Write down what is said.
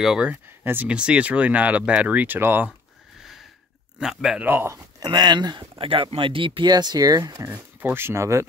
Over. As you can see, it's really not a bad reach at all. Not bad at all. And then I got my DPS here, or portion of it.